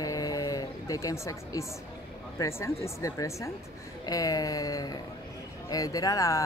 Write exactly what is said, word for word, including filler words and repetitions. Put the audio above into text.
The chemsex is present, is the present. Uh, uh, there are.